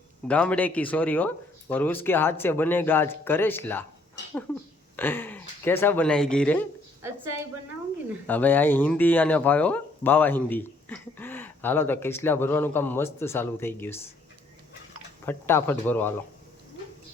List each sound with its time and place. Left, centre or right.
0.3 s speech: centre
4.9 s speech: centre
8.3 s speech: centre
15.3 s speech: centre